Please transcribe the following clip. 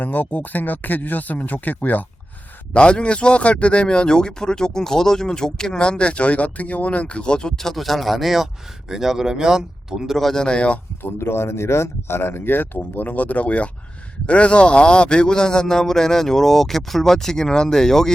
거 꼭 생각해 주셨으면 좋겠고요. 나중에 수확할 때 되면 여기 풀을 조금 걷어주면 좋기는 한데 저희 같은 경우는 그거조차도 잘 안 해요. 왜냐 그러면 돈 들어가잖아요. 돈 들어가는 일은 안 하는 게 돈 버는 거더라고요. 그래서 백우산 산나물에는 요렇게 풀밭이기는 한데 여기